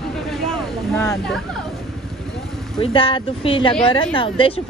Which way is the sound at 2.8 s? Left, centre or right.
Centre.